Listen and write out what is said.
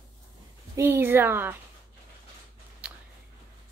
These.